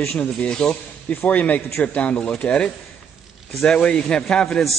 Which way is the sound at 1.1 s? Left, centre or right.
Left.